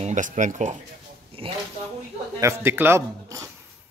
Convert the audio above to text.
Best friend ko. FD Club.